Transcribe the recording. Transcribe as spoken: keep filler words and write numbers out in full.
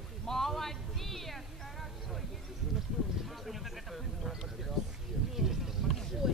Молодец, хорошо.